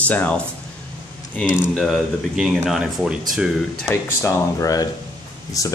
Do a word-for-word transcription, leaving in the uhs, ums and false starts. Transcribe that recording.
South in uh, the beginning of nineteen forty-two, take Stalingrad. So.